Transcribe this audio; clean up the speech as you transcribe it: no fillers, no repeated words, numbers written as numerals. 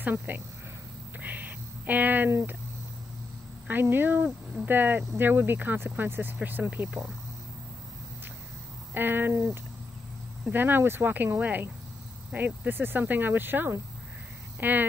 Something. And I knew that there would be consequences for some people. And then I was walking away, right? This is something I was shown. And